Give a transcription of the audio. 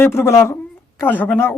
Approval আর কাজ হবে না।